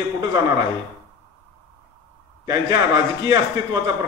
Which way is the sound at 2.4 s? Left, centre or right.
Centre.